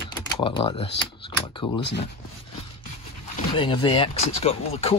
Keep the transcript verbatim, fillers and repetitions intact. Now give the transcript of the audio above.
Quite like this. It's quite cool, isn't it? Being a V X, it's got all the cool